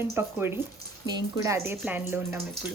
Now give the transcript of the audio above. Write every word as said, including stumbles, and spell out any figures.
పకోడీ. మేము కూడా అదే ప్లాన్లో ఉన్నాం ఇప్పుడు.